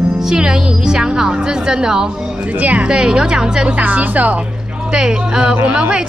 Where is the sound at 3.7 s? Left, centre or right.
Right.